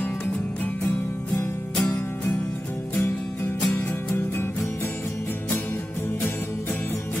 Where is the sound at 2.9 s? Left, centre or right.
Left.